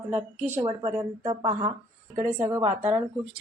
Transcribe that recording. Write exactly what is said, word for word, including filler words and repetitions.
नक्की शेवटपर्यंत पहा. इकडे सगळं वातावरण खूप.